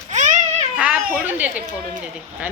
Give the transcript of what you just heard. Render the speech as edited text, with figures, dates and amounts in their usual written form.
हा, फोडून देते, फोडून देते.